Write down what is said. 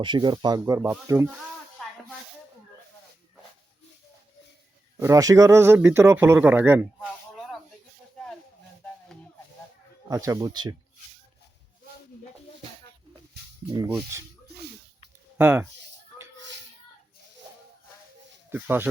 রসিঘর, পাকঘর, bathroom. রসিঘরের ভিতরে floor করা কেন? আচ্ছা, বুঝছি বুঝছি। হ্যাঁ, পাশে।